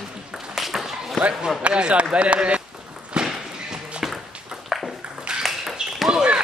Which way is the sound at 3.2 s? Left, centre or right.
Centre.